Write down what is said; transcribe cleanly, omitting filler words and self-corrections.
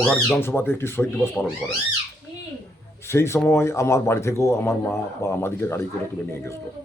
গোঘাট বিধানসভাতে একটি শহীদ দিবস পালন করেন। সেই সময় আমার বাড়ি থেকেও আমার মা বা আমাদিকে গাড়ি করে তুলে নিয়ে গেছিলো।